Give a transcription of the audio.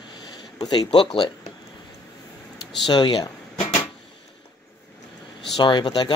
With a booklet. So yeah. Sorry about that, guys.